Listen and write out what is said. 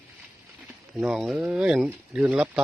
พี่น้องเอ้ย ยืนหลับตา